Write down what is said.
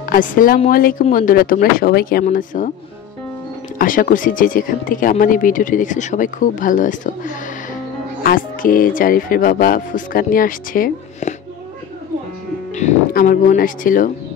আসসালামু আলাইকুম বন্ধুরা, তোমরা সবাই কেমন আছো? আশা করছি যে যেখান থেকে আমার এই ভিডিওটি দেখছো সবাই খুব ভালো আছো। আজকে জারিফের বাবা ফুচকা নিয়ে আসছে, আমার বোন আসছিল।